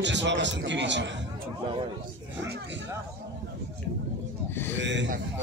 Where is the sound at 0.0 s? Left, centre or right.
Right.